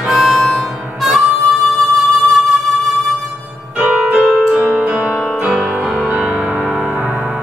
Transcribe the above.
(no speech)